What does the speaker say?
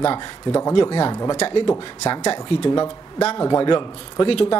Chúng ta có nhiều khách hàng chúng ta chạy liên tục, sáng chạy khi chúng ta đang ở ngoài đường, có khi chúng ta.